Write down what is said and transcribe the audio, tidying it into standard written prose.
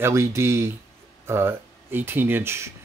LED 18-inch